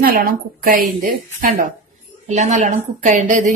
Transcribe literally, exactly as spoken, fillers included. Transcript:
നല്ലോണം കുക്കായിണ്ട് കണ്ടോ, എല്ലാം നല്ലോണം കുക്കായിണ്ട്. ഇത്.